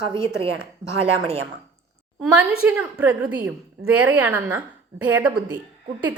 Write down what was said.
കവയിത്രിയാണ് ബാലാമണിയമ്മ. മനുഷ്യനും പ്രകൃതിയും വേറെയാണെന്ന ഭേദബുദ്ധി.